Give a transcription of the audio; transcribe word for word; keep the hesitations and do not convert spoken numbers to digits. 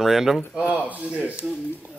Random. Oh, shit.